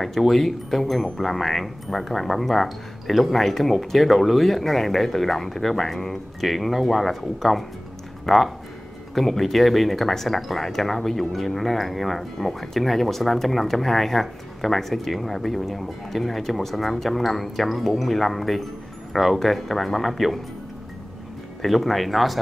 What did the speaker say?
Chú ý cái mục là mạng và các bạn bấm vào thì lúc này cái mục chế độ lưới á, nó đang để tự động thì các bạn chuyển nó qua là thủ công. Đó, cái mục địa chỉ IP này các bạn sẽ đặt lại cho nó, ví dụ như nó là 192.168.5.2 ha, các bạn sẽ chuyển lại ví dụ như 192.168.5.45 đi. Rồi ok, các bạn bấm áp dụng thì lúc này nó sẽ